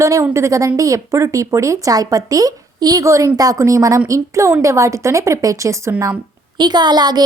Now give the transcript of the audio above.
ఉంటుంది కదండి ఎప్పుడు టీ పొడి, చాయ్ పత్తి. ఈ గోరింటాకుని మనం ఇంట్లో ఉండే వాటితోనే ప్రిపేర్ చేస్తున్నాం. ఇక అలాగే.